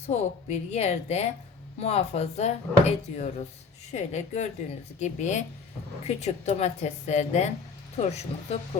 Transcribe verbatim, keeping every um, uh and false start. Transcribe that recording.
Soğuk bir yerde muhafaza ediyoruz. Şöyle gördüğünüz gibi küçük domateslerden turşumuzu.